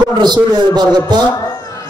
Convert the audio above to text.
ಸುಳ್ಳು ಹೇಳ್ಬಾರ್ದಪ್ಪ.